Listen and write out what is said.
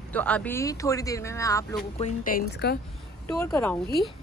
तो अभी थोड़ी देर में मैं आप लोगों को इन टेंट्स का टूर कराऊंगी।